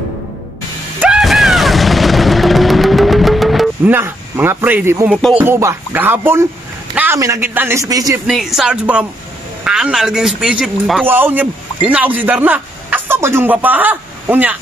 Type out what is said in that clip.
Na, mga pre, di mo mutuo ba? Gahapon, namin nakita ni spaceship ni Sarge Bomb. Ana lagi yung spaceship, tuwaon niya, hinaog si Darna. Asta ba yung gwapa ha? Unya,